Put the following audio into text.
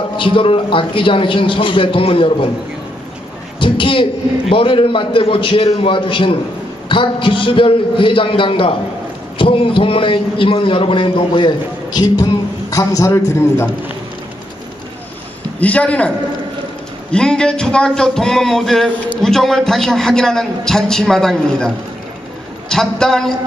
지도를 아끼지 않으신 선후배 동문 여러분, 특히 머리를 맞대고 지혜를 모아주신 각 기수별 회장단과 총동문회 임원 여러분의 노고에 깊은 감사를 드립니다. 이 자리는 인계초등학교 동문 모두의 우정을 다시 확인하는 잔치마당입니다. 잡다한